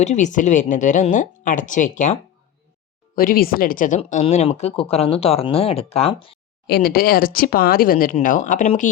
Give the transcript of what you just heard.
ഒരു വിസിൽ വരുന്നത് വരെ ഒന്ന് അടച്ച് വെക്കാം. ഒരു വിസിലടിച്ചതും ഒന്ന് നമുക്ക് കുക്കറൊന്ന് തുറന്ന് എടുക്കാം. എന്നിട്ട് ഇറച്ചി പാതി വന്നിട്ടുണ്ടാവും. അപ്പോൾ നമുക്ക്